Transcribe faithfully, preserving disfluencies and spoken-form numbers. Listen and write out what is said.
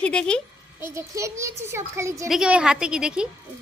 দেখি। এই যে খেয়ে নিয়েছি সব, খালি। দেখি ওই হাতে কি দেখি।